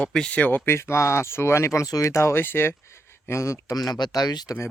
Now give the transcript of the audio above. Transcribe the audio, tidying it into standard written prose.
Office છે, ઓફિસમાં સુવાની પણ સુવિધા હોય છે, એ હું તમને બતાવીશ. તમે.